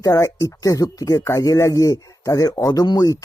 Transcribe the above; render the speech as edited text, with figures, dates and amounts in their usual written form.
তারা ইচ্ছাশক্তিকে কাজে লাগিয়ে তাদের অদম্য ইচ্ছা।